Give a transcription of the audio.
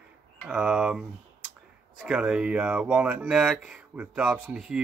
It's got a walnut neck with Dobson